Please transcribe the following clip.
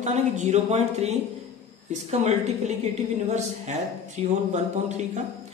था ना कि 0.3 इसका मल्टीप्लिकेटिव इनवर्स है 3 होल 1.3 का।